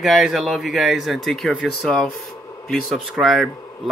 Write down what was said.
Guys, I love you guys and take care of yourself. Please subscribe.